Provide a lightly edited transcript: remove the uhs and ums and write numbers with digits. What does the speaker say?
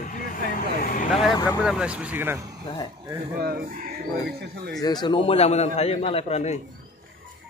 दा बिराद मोजां मोजां स्पेस गोनां। जोंसो न' मोजां मोजां थायो, मालायफ्रा नै।